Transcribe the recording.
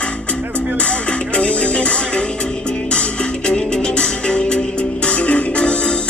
That's Billy Ocean, Girl, You Make Me Crazy.